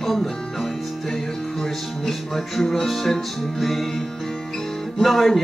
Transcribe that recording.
On the ninth day of Christmas, my true love sent to me 9.